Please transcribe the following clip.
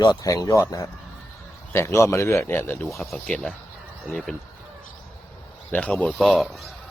ยอดแทงยอดนะฮะ แตกยอดมาเรื่อยๆเนี่ยเดี๋ยวดูครับสังเกตนะ อันนี้เป็น และข้างบนก็